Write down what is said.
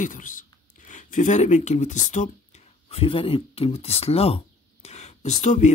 Letters. في فرق بين كلمة stop وفي فرق بين كلمة slow. Stop.